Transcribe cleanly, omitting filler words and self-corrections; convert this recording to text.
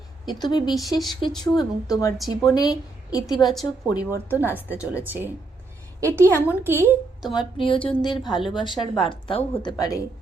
যে তুমি বিশেষ কিছু এবং তোমার জীবনে ইতিবাচক পরিবর্তন আসতে চলেছে। এটি এমনকি তোমার প্রিয়জনদের ভালোবাসার বার্তাও হতে পারে।